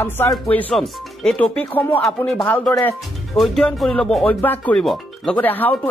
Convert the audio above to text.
Answer questions, এই টপিকসমূহ আপুনি ভালদৰে অধ্যয়ন কৰি ল'ব, অভ্যাস কৰিব। লগতে how to.